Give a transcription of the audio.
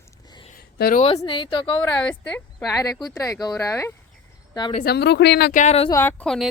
તો રોજ ને એ તો કવરાવે જ તે, પણ આરે કૂતરાય કવરાવે. તો આપણે જમરૂખડીનો ક્યારો છો આખો ને.